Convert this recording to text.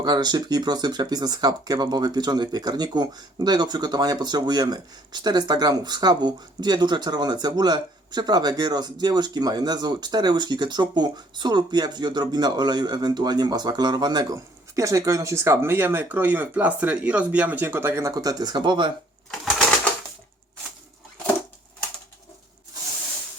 Pokażę szybki i prosty przepis na schab kebabowy pieczony w piekarniku. Do jego przygotowania potrzebujemy 400 g schabu, dwie duże czerwone cebule, przyprawę gyros, dwie łyżki majonezu, 4 łyżki ketchupu, sól, pieprz i odrobina oleju, ewentualnie masła klarowanego. W pierwszej kolejności schab myjemy, kroimy w plastry i rozbijamy cienko, tak jak na kotlety schabowe.